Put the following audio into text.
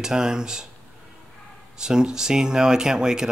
Times. So see, now I can't wake it